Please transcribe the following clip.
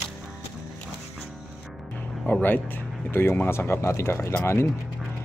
Alright, ito yung mga sangkap natin kakailanganin.